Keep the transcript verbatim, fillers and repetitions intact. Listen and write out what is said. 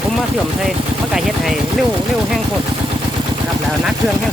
ผมมาเสื่อมใส่มันก็เฮ็ดให้เร็วเร็วแห้งโพด นะครับแล้วนักเครื่องแห้ง